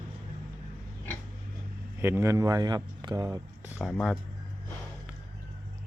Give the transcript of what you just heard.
เห็นเงินไวครับ ก็สามารถ